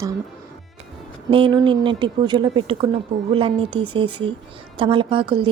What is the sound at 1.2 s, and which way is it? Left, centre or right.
Speech, right.